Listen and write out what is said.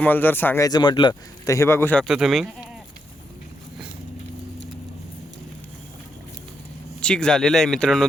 तुम्हाला जर सांगायचं म्हटलं तर हे बघू शकता तुम्ही, चीक झालेलं आहे मित्रांनो.